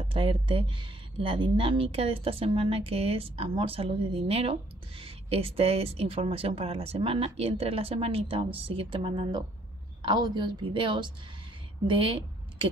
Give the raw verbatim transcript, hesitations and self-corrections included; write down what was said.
Traerte la dinámica de esta semana, que es amor, salud y dinero. Esta es información para la semana y entre la semanita vamos a seguirte mandando audios, videos de qué